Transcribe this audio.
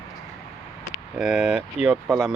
I odpalamy.